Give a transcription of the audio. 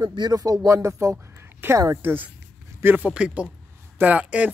Beautiful, wonderful characters, beautiful people that are in.